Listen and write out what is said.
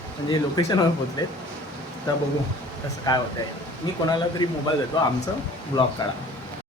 म्हणजे लोकेशनवर पोचले. तर बघू कसं काय होतं आहे. मी कोणाला तरी मोबाईल देतो, आमचं ब्लॉग काढा.